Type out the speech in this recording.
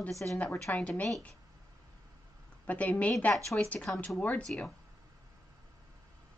Decision that we're trying to make. But they made that choice to come towards you.